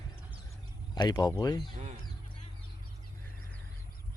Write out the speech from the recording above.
అయ్యి బాబోయ్.